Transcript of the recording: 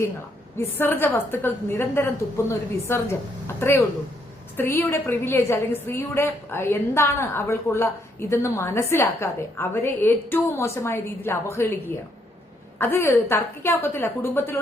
വിസർജ വസ്തുക്കൾ നിരന്തരം തുപ്പുന്ന ഒരു വിസർജം, അത്രയേ ഉള്ളൂ. സ്ത്രീയുടെ പ്രിവിലേജ് അല്ലെങ്കിൽ സ്ത്രീയുടെ എന്താണ് അവൾക്കുള്ള ഇതെന്ന് മനസ്സിലാക്കാതെ അവരെ ഏറ്റവും മോശമായ രീതിയിൽ അവഹേളിക്കുകയാണ്. അത് തർക്കിക്കാനൊക്കത്തില്ല. കുടുംബത്തിലുള്ള.